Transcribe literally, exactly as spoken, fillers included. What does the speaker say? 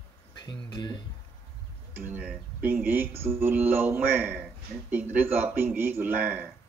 Pingi ហ្នឹងហើយ Pinguiculoma ពីងឬក៏ Pinguicula។